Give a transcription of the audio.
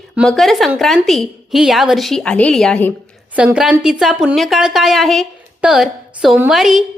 मकर संक्रांती ही यावर्षी आलेली आहे. संक्रांतीचा पुण्यकाळ काय आहे? तर सोमवारी.